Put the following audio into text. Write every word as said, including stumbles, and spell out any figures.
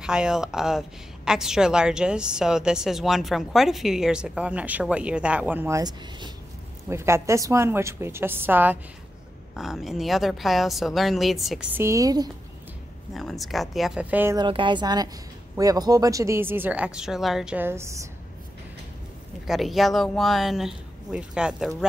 Pile of extra larges. So this is one from quite a few years ago. I'm not sure what year that one was. We've got this one, which we just saw um, in the other pile. So Learn, Lead, Succeed. That one's got the F F A little guys on it. We have a whole bunch of these. These are extra larges. We've got a yellow one. We've got the red.